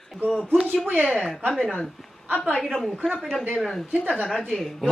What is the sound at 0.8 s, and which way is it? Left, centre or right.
Speech, right.